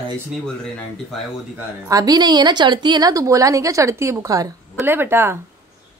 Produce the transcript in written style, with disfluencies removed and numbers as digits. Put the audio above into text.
नहीं बोल रहे, 95 वो दिखा रहे हैं। अभी नहीं है ना, चढ़ती है ना, तू बोला नहीं क्या चढ़ती है बुखार? बोले बेटा।